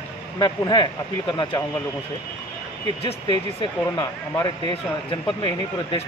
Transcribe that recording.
मैं पुनः अपील करना चाहूँगा लोगों से कि जिस तेज़ी से कोरोना हमारे देश, जनपद में ही नहीं पूरे देश।